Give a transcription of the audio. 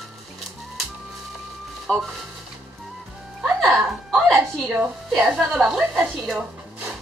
Ok. ¡Anda! ¡Hola, Shiro! Te has dado la vuelta, Shiro.